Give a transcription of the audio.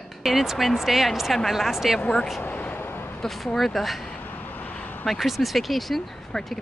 And it's Wednesday. I just had my last day of work before my Christmas vacation, before I take a